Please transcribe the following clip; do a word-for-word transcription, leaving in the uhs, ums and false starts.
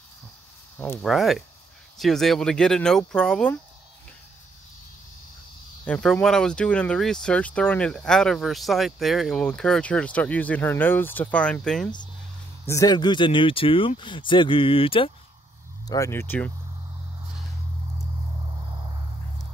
All right. She was able to get it no problem. And from what I was doing in the research, throwing it out of her sight there, it will encourage her to start using her nose to find things. Sehr gute New Tube. Sehr gute. All right, New Tube.